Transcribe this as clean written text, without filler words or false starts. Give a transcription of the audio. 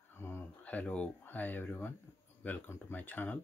Hello, hi everyone, welcome to my channel.